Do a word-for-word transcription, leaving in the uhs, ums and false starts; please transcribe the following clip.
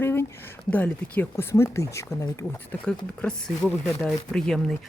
гривень. Далі такі, як косметичка навіть. Ось таке красиво виглядає, приємний.